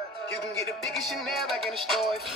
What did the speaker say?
You can get the biggest Chanel back in the store.